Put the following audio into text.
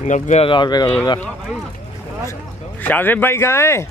90,000 रुपये का सौदा। शाजिब भाई कहाँ है?